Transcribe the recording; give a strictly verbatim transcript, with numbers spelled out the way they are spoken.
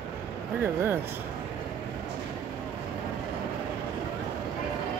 Look at this.